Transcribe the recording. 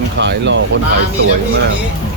ขายหล่อคนขายสวยมาก